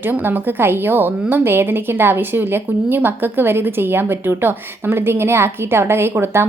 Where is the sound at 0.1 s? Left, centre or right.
Right.